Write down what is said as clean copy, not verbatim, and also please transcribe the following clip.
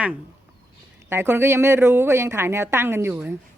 หลายคนก็ยังไม่รู้ก็ยังถ่ายแนวตั้งกันอยู่